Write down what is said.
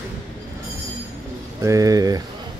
تے۔